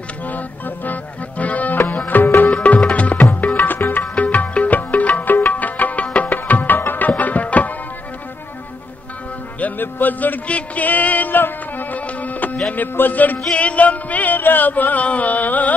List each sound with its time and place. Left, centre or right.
0.3 s music: left
2.5 s music: left
3.5 s music: left
4.1 s music: left
7.1 s tabla: left
9.6 s music: left